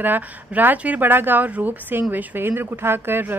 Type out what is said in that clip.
राजवीर बड़ागांव, रूप सिंह, विश्वेंद्र गुठाकर,